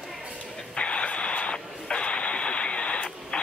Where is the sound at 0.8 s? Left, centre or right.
Left.